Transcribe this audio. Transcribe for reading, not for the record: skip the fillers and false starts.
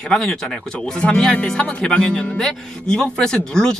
개방현이었잖아요. 그죠? 5, 4, 3, 2 할 때 3은 개방현이었는데 2번 fret을 눌러주.